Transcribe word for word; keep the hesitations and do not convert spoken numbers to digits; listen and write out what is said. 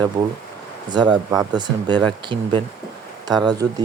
ভুল। যারা ভাবতেছেন ভেড়া কিনবেন, তারা যদি।